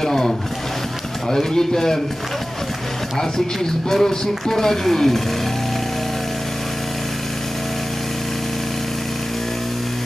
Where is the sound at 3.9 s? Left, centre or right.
Centre.